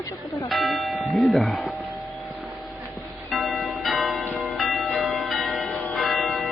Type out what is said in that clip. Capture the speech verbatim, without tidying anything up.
Фотографію. Відео.